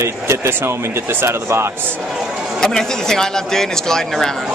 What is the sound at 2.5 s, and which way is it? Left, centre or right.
Speech, centre.